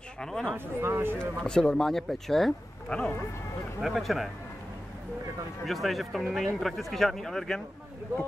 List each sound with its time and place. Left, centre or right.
0.2 s speech: centre
0.7 s speech: right
1.4 s speech: centre
2.9 s speech: centre
3.8 s speech: centre
5.7 s speech: centre